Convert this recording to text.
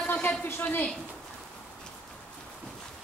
Encapuchonné.